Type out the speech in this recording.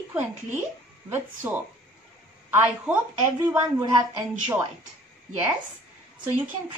Frequently with soap. I hope everyone would have enjoyed. Yes? So you can